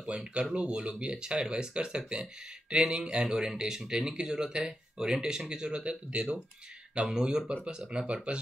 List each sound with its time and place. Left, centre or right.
0.0 s speech: right